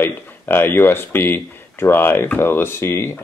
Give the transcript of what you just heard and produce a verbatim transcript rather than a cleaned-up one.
Uh, U S B drive, uh, LaCie.